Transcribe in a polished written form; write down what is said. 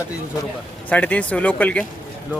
300 रुपये. 350 लोकल के?